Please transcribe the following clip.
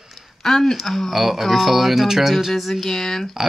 And oh, are we following the trend? Don't do this again.